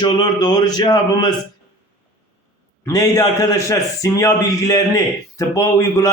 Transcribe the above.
Olur. Doğru cevabımız neydi arkadaşlar? Simya bilgilerini tıbba uygulayan.